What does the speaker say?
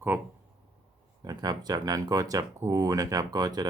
ครบ นะครับ จากนั้นก็จับคู่นะครับก็จะ